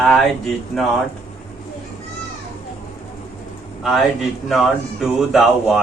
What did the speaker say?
I did not do the work.